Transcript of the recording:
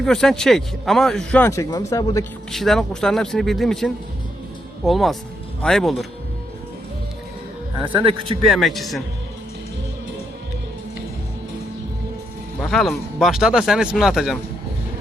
Görsen çek. Ama şu an çekmem. Mesela buradaki kişilerin kuşların hepsini bildiğim için olmaz. Ayıp olur. Yani sen de küçük bir emekçisin. Bakalım. Başta da senin ismini atacağım.